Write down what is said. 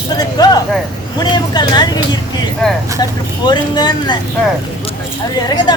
3.75 நாழிகை இருக்கு, சற்று பொறுங்கன்னு. அப்படி.